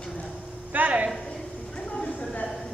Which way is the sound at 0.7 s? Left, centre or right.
Right.